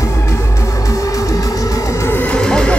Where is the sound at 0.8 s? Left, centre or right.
Left.